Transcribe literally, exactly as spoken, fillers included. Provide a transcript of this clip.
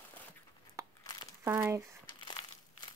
Five.